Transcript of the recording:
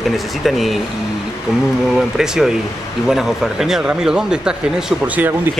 Que necesitan y con muy, muy buen precio y buenas ofertas. Genial, Ramiro. ¿Dónde está Genesio por si hay algún